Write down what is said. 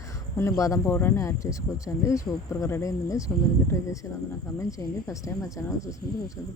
Only బాదం powder అని add చేసుకోవచ్చు అండి. సూపర్గా రెడీ అయిందండి. సో మీరు ట్రై చేసి ఎలా నాకు కమెంట్ చేయండి. ఫస్ట్ టైం మా ఛానల్ చూస్తుంటే.